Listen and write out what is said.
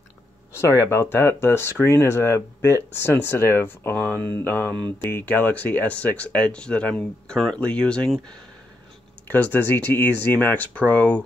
Sorry about that. The screen is a bit sensitive on the Galaxy S6 Edge that I'm currently using, because the ZTE Zmax Pro